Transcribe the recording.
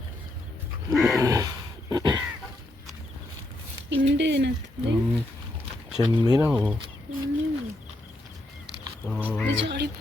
ഉണ്ട് ഇതിനകത്ത്. ചെമ്മീനാണോ? ഇത് ചാടി.